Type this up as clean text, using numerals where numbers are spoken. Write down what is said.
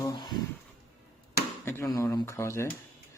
এগুলো নরম খাওয়া যায়।